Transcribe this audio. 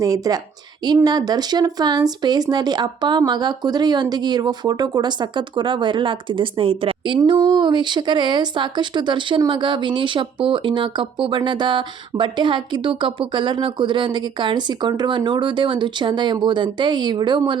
ಸ್ನೇಹಿತರೆ. ಇನ್ನು ದರ್ಶನ್ ಫ್ಯಾನ್ಸ್ ಪೇಜ್ನಲ್ಲಿ ಅಪ್ಪ ಮಗ ಕುದುರೆಯೊಂದಿಗೆ ಇರುವ ಫೋಟೋ ಕೂಡ ಸಖತ್ ಕೂಡ ವೈರಲ್ ಆಗ್ತಿದೆ ಸ್ನೇಹಿತರೆ. ಇನ್ನು ವೀಕ್ಷಕರೇ, ಸಾಕಷ್ಟು ದರ್ಶನ್ ಮಗ ವಿನೀಶ್ ಅಪ್ಪು ಇನ್ನು ಕಪ್ಪು ಬಣ್ಣದ ಬಟ್ಟೆ ಹಾಕಿದ್ದು ಕಪ್ಪು ಕಲರ್ನ ಕುದುರೆಯೊಂದಿಗೆ ಕಾಣಿಸಿಕೊಂಡಿರುವ ನೋಡುವುದೇ ಒಂದು ಚಂದ ಎಂಬುದಂತೆ ಈ ವಿಡಿಯೋ ಮೂಲಕ.